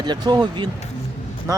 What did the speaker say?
Для чого він?